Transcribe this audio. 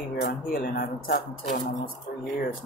Behavioral and healing. I've been talking to him almost 3 years.